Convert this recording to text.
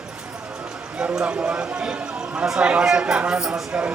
అందరూ కూడా అమ్మవారికి మనసా వాచ కర్మణ నమస్కారం.